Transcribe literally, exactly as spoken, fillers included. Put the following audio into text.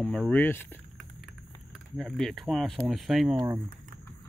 On my wrist. I got bit twice on the same arm.